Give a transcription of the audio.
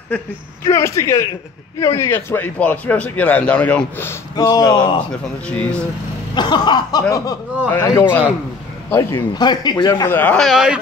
Do you ever stick your, you know when you get sweaty bollocks, do you ever stick your hand down and go, and smell and sniff on the cheese? No? And go like, hygiene. We have that. Hi,